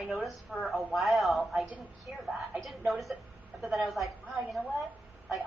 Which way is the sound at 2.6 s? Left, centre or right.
Centre.